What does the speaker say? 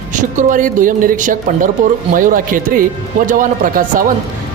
शुक्रवारी दुय्यम निरीक्षक पंढरपूर मयुरा खेत्री व जवान प्रकाश सावंत.